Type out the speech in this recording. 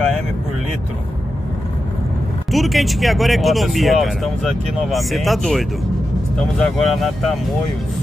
Km por litro. Tudo que a gente quer agora é economia, cara. pessoal, Estamos aqui novamente. Você tá doido. Estamos agora na Tamoios.